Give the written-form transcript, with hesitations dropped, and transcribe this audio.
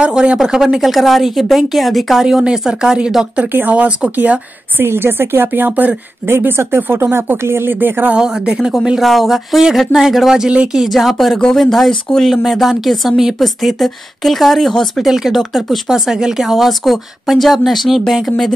और यहाँ पर खबर निकल कर आ रही है कि बैंक के अधिकारियों ने सरकारी डॉक्टर की आवास को किया सील। जैसे कि आप यहाँ पर देख भी सकते हैं, फोटो में आपको क्लियरली देखने को मिल रहा होगा। तो ये घटना है गढ़वा जिले की, जहां पर गोविंद हाई स्कूल मैदान के समीप स्थित किलकारी हॉस्पिटल के डॉक्टर पुष्पा सहगल के आवास को पंजाब नेशनल बैंक।